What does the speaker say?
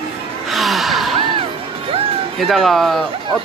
게다가.